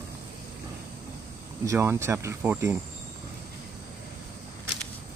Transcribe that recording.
John chapter 14.